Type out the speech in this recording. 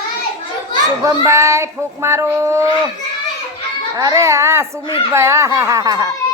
શુભમભાઈ, ફૂંક મારો. અરે હા, સુમિતભાઈ, હા હા હા હા.